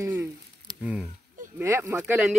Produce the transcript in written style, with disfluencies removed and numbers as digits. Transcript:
Mais makala nde.